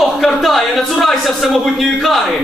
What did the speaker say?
Бог картає, не цурайся всемогутньої кари.